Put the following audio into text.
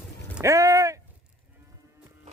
Hey!